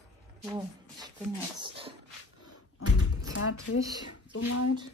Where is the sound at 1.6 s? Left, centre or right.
Centre.